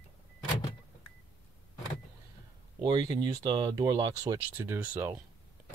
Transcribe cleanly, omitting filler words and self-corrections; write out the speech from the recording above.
Or you can use the door lock switch to do so.